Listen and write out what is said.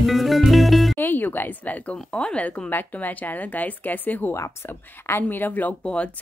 Hey you guys, welcome और welcome back to my channel. Guys कैसे हो आप सब? एंड मेरा व्लॉग बहुत